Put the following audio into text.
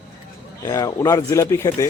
ওনার জিলাপি খেতে।